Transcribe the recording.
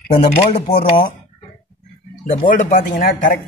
இப்போ இந்த போல்டு போடுறோம். இந்த போல்டு பார்த்தீங்கன்னா கரெக்டாக.